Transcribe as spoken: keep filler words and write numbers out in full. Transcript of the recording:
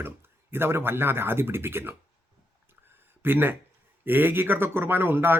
ഇതവരെ വല്ലാതെ ആദി പിടിപ്പിക്കുന്നു. പിന്നെ ഏകീകൃത കുർബാന ഉണ്ടാ.